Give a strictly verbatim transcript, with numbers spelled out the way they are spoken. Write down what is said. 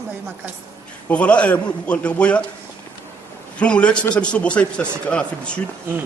Baye makasi. Bon voilà, ndeko Boya Promolex, pesa biso bosali pesa sika na Afrique du Sud.